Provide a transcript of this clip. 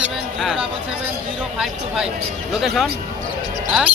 0770525। Location? হ্যাঁ।